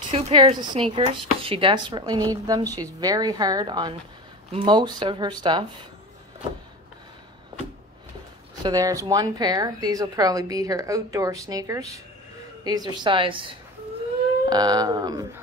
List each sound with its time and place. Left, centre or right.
0.1 s speech: right
8.6 s speech: centre